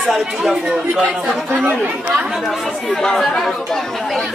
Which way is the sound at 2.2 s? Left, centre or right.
Centre.